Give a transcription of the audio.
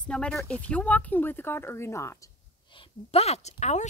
No matter if you're walking with God or you're not. But our